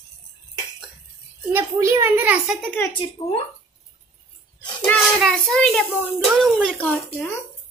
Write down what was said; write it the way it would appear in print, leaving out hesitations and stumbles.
இந்த புளி வந்து ரசத்துக்கு வச்சிருக்கோம். நான் ரசம் விட போகும்போது உங்களுக்கு காட்டுறேன்.